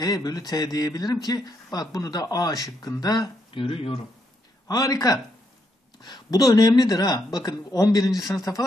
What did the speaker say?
E bölü T diyebilirim ki bak bunu da A şıkkında görüyorum. Harika. Bu da önemlidir ha. Bakın 11. sınıfta falan.